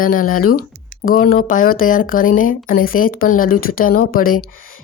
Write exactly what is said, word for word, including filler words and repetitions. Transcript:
લાડુ ગોળનો પાયો તૈયાર કરીને અને સહેજ પણ લાડુ છૂટા ન પડે.